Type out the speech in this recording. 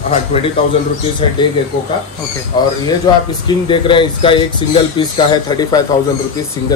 हाँ, 20,000 रुपीज़ है day gecko का। ओके। और ये जो आप स्किन देख रहे हैं, इसका एक सिंगल पीस का है 35,000 रुपीज़ सिंगल।